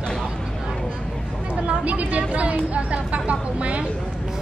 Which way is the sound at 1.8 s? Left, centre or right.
Right.